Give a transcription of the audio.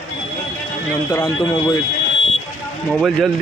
नंतर आणतो mobile. Mobile जल्दी.